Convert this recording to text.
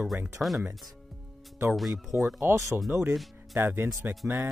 Ring tournament. The report also noted that Vince McMahon